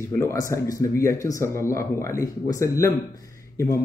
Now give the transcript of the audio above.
ብለው አሳዩት ነቢያችን ሰለላሁ ዐለይሂ ወሰለም። ኢማም።